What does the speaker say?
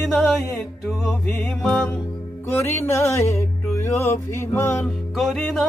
না একটু অভিমান, করি না একটু অভিমান, করি না।